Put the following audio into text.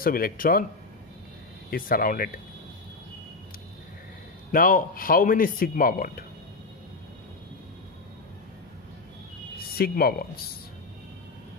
Of electron is surrounded. Now, how many sigma bond? Sigma bonds.